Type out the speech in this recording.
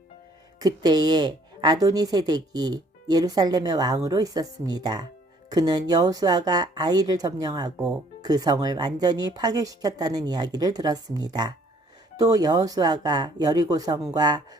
그때에 아도니세덱이 예루살렘의 왕으로 있었습니다. 그는 여호수아가 아이를 점령하고 그 성을 완전히 파괴시켰다는 이야기를 들었습니다. 또 여호수아가 여리고성과